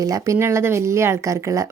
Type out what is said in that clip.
പിന്നുള്ളത് വലിയ ആൾക്കാർക്കുള്ള.